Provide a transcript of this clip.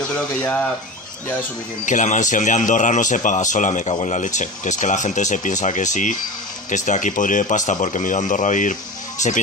Yo creo que ya es suficiente. Que la mansión de Andorra no se paga sola, me cago en la leche. Que es que la gente se piensa que sí, que estoy aquí podrido de pasta porque me he ido a Andorra a vivir. Se piensa